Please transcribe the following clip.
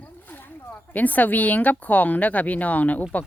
เป็นสวิงกับของเด้อค่ะพี่น้องนะอุป